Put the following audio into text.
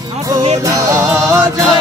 ভোলা।